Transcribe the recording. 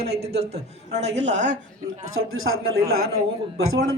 ಇದ್ದಿದ್ದಂತ ಅಣ್ಣ. ಇಲ್ಲ, ಸ್ವಲ್ಪ ದಿವಸ ಆದ್ಮೇಲೆ ಇಲ್ಲ, ನಾವು ಬಸವಣ್ಣ.